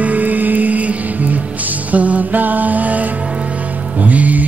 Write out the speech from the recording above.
It's the night we.